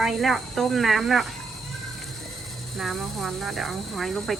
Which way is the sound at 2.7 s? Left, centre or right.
Centre.